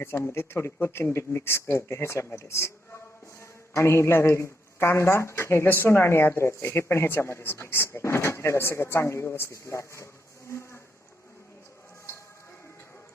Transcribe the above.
ह्याच्यामध्ये थोडी कोथिंबीर मिक्स करते ह्याच्यामध्येच. आणि हे कांदा, हे लसूण आणि अद्रक हे पण ह्याच्यामध्येच मिक्स करते, म्हणजे ह्याला सगळं चांगलं व्यवस्थित लागतं.